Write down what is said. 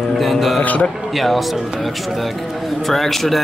Then the extra deck? Yeah, I'll start with the extra deck. For extra deck,